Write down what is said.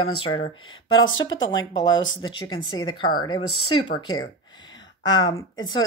Demonstrator, but I'll still put the link below so that you can see the card. It was super cute. And so